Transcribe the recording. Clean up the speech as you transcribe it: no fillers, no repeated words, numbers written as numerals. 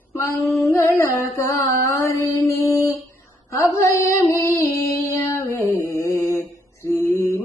మంగళకారిణి అభయమీయవే Shri.